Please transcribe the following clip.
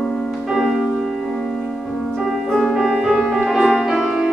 (no speech)